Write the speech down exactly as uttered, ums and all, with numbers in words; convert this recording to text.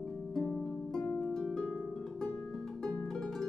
(no speech)